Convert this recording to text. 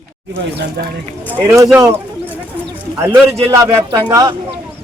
ఈరోజు అల్లూరి జిల్లా వ్యాప్తంగా